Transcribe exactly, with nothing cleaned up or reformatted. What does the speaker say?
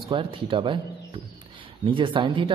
Square theta by two. নিচে sine theta.